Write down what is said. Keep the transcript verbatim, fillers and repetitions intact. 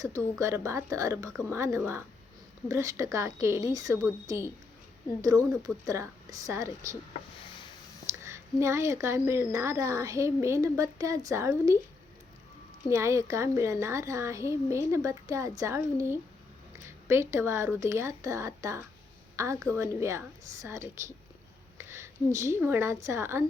तू गर्भात अर्भक मानवा, भ्रष्ट का केलीस बुद्धी द्रोणपुत्रा सारखी. न्याय का मिळणार आहे मेणबत्त्या जाळुनी, न्याय का मिळणार आहे मेणबत्त्या जाळुनी, पेटवा हृदयात आता आग वणव्या सारखी. जीवनाचा अंत.